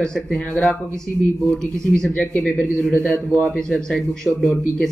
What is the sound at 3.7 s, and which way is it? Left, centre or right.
Speech, centre.